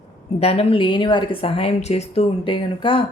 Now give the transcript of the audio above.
ధనం లేని వారికి సహాయం చేస్తూ ఉంటే కనుక.